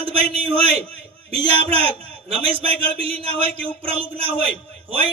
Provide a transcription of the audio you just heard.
ભાઈ નહીં હોય, બીજા આપણા રમેશભાઈ ગળબીલી ના હોય કે ઉપપ્રમુખ ના હોય.